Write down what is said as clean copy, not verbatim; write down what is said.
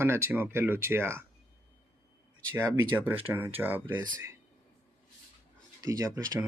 છે. એમાં પહેલો છે આ, પછી આ બીજા પ્રશ્નનો જવાબ રહેશે. ત્રીજા પ્રશ્નનો.